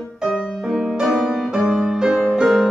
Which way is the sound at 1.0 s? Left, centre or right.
Centre.